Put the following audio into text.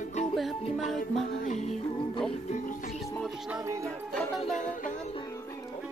Губы обнимают мои губы, ты смотришь на меня.